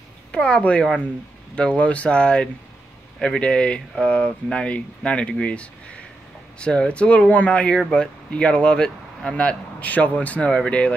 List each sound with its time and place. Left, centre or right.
0.3 s speech: centre